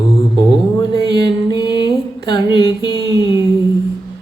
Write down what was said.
പോലെ എന്നെ തഴുകി.